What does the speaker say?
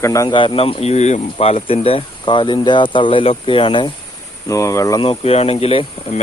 ഉണ്ടാകാൻ കാരണം ഈ പാലത്തിന്റെ കാലിന്റെ ആ തള്ളയിലൊക്കെയാണ്. വെള്ളം നോക്കുകയാണെങ്കിൽ.